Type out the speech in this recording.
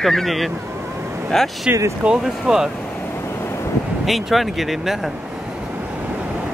Coming in. That shit is cold as fuck. Ain't trying to get in that.